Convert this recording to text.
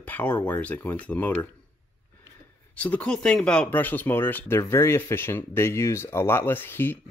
Power wires that go into the motor. So the cool thing about brushless motors, they're very efficient. They use a lot less heat.